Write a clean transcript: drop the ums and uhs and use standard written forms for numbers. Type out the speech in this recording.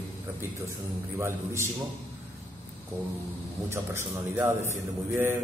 Repito, es un rival durísimo, con mucha personalidad, defiende muy bien.